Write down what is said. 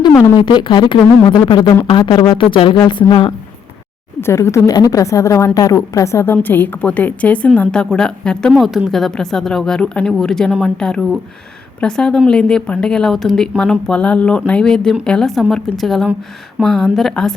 మనమైతే కార్యక్రమం మొదలు పెడదాం, ఆ తర్వాత జరగాల్సిన జరుగుతుంది అని ప్రసాదరావు అంటారు. ప్రసాదం చేయకపోతే చేసిందంతా కూడా అర్థమవుతుంది కదా ప్రసాదరావు గారు అని ఊరు జనం అంటారు. ప్రసాదం లేనిదే పండగ ఎలా అవుతుంది? మనం పొలాల్లో నైవేద్యం ఎలా సమర్పించగలం? మా అందరి ఆశ.